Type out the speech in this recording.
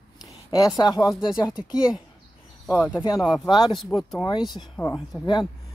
Essa rosa do deserto aqui, ó, tá vendo? Ó, vários botões, ó, tá vendo?